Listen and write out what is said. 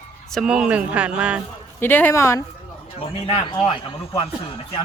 ชั่วโมงหนึ่งผ่านมา นี่เด้อให้หมอน บ่มีน้ำอ้อยกับบ่รู้ความสื่อนะสิเอา